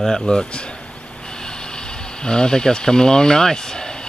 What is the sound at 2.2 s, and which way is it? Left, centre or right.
Speech, left.